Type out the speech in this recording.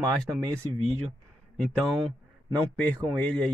Mais também esse vídeo. Então não percam ele aí.